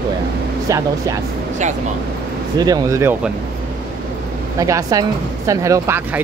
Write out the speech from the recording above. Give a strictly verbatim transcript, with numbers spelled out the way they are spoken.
对啊，吓都吓死。吓什么？十点五十六分，那个、啊、三三台都八开。